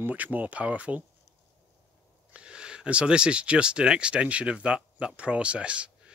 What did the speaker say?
Much more powerful. And so this is just an extension of that process.